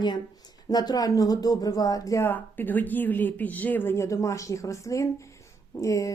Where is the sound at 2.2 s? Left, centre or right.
Left.